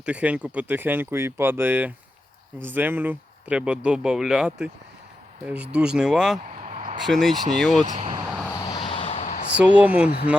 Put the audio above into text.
Потихеньку-потихеньку і падає в землю. Треба додати. Жду жнива пшеничні. І от солому на.